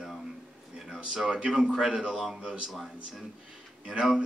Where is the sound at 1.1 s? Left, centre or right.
Centre.